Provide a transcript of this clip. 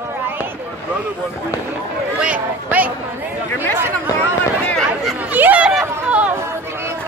Wait, wait. You're missing them. They're all over there. Beautiful.